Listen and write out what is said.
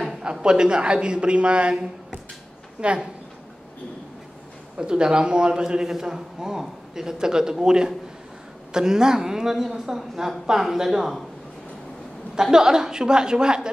Apa dengar hadis beriman, kan? Lepas tu dah lama, lepas tu dia kata, oh, dia kata kat tok guru dia, tenang lah ni rasa, lapang dada. Tak ada dah syubhat-syubhat, tak.